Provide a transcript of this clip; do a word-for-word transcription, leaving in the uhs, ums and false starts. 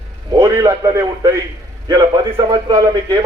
మోరీలు అట్లనే ఉంటాయి. ఇలా పది సంవత్సరాల మీకు.